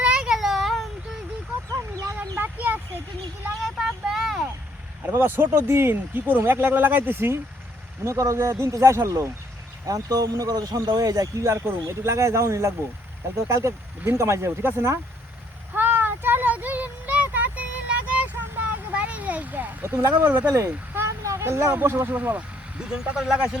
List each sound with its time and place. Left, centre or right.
0.0 s a sound: centre
0.3 s a sound: centre
1.7 s chicken: right
2.4 s a sound: right
3.8 s vehicle: centre
5.1 s speech: right
8.0 s speech: right
9.8 s speech: right
15.7 s a sound: right
20.0 s speech: right
22.0 s speech: right
22.9 s speech: centre